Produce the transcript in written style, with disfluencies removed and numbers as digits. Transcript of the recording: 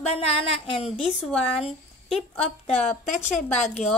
Banana and this one, tip of the Pechay Baguio.